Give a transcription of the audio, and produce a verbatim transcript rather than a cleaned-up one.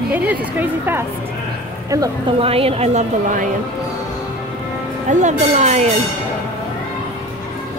It is. It's crazy fast. And look, the lion. I love the lion. I love the lion.